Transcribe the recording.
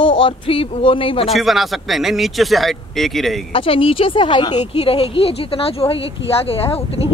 और 3 वो नहीं बना कुछ भी बना सकते हैं, नहीं नीचे से हाइट एक ही रहेगी। अच्छा, नीचे से हाइट एक ही रहेगी। ये जितना जो है ये किया गया है उतनी।